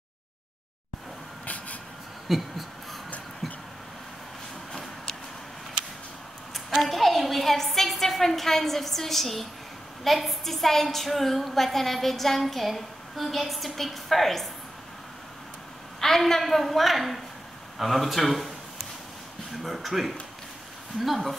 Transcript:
Okay, we have 6 different kinds of sushi. Let's decide through Watanabe Janken who gets to pick first. I'm number 1. I'm number 2. Number 3. Number